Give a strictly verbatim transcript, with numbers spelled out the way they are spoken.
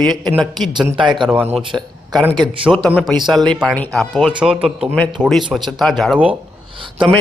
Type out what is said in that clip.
એ નક્કી જનતાએ કરવાનું છે, કારણ કે જો તમે પૈસા લઈ પાણી આપો છો તો તમે થોડી સ્વચ્છતા જાળવો. તમે.